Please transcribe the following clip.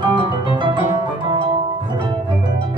(no speech)